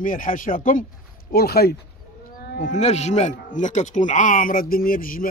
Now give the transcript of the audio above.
حاشاكم والخيل، وهنا الجمال، هنا كتكون عامرة الدنيا بالجمال.